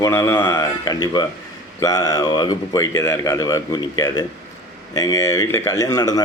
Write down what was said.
போனாலும் கண்டிப்பாக வகுப்பு போயிட்டே தான் இருக்கும். அது வகுப்பு நிற்காது. எங்கள் வீட்டில் கல்யாணம் நடந்தால்.